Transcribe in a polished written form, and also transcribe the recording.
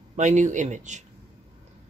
My new image.